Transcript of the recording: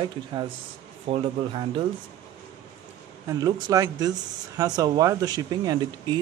It has foldable handles and looks like this has survived the shipping and it